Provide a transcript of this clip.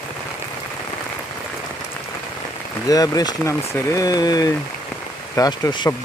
যে বৃষ্টি নামছে রে, রাষ্ট্রের শব্দ।